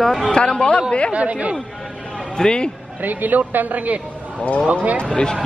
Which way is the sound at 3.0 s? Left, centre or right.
Right.